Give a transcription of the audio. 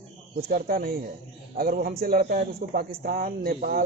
कुछ करता नहीं है। अगर वो हमसे लड़ता है तो उसको पाकिस्तान, नेपाल।